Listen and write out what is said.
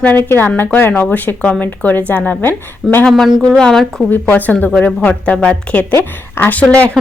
আপনারা কি রান্না করেন? অবশ্যই কমেন্ট করে জানাবেন। মেহমানগুলো আমার খুবই পছন্দ করে ভর্তা ভাত খেতে। আসলে এখন।